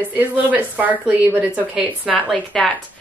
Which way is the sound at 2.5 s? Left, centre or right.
Centre.